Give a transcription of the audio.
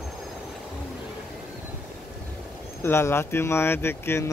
La lástima es de que no.